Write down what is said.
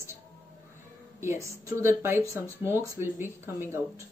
Yes, through that pipe some smokes will be coming out.